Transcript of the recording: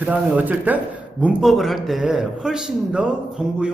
그 다음에 어쩔 때 문법을 할 때 훨씬 더 공부.